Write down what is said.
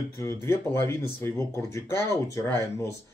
Две половины своего курдюка, утирая нос.